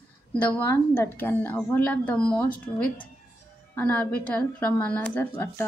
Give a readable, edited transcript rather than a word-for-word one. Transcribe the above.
The one that can overlap the most with an orbital from another atom.